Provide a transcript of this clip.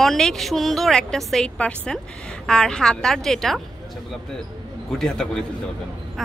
অনেক সুন্দর একটা সেট পারছেন। আর হাতার যেটা সেগুলো আপনি গুটি হাতা করে ফেলতে পারবেন।